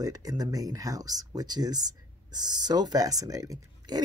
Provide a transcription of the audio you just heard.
In the main house, which is so fascinating.